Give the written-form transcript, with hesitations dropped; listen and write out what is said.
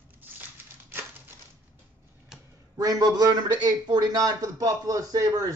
Rainbow blue number to 849 for the Buffalo Sabres,